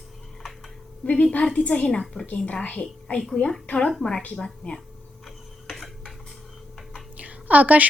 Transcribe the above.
विविध भारतीचं हे नागपूर केंद्र आहे. ऐकूया ठळक मराठी बातम्या. आकाश.